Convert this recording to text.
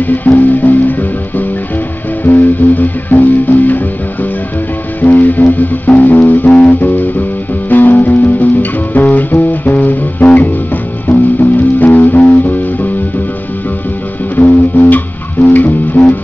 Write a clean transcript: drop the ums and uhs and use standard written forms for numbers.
(no speech)